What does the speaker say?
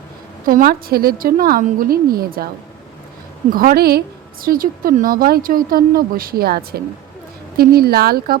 তোমার ছেলের জন্য আমগুলি নিয়ে যাও। ঘরে শ্রীযুক্ত নবাই চৈতন্য বসিয়া আছেন। তিনি লাল কাপড়।